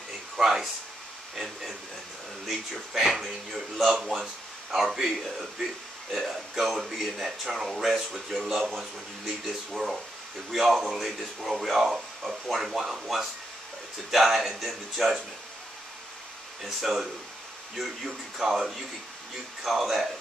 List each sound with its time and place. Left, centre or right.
0.4 s speech: centre
16.6 s speech: centre